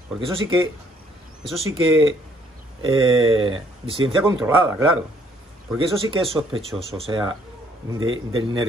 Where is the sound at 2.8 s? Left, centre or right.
Centre.